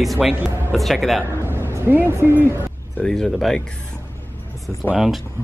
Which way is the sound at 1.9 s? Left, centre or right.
Right.